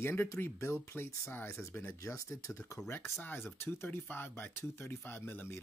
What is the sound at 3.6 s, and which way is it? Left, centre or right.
Speech, left.